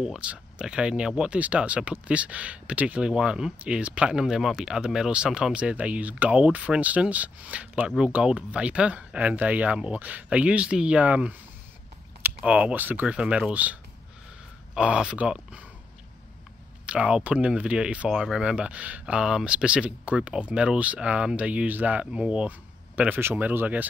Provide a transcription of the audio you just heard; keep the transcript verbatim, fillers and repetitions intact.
Quartz. Okay, now what this does, so this particular one is platinum. There might be other metals. Sometimes they, they use gold, for instance, like real gold vapor, and they um or they use the um oh, what's the group of metals? Oh, I forgot. I'll put it in the video if I remember. Um, specific group of metals. Um, they use that more beneficial metals, I guess.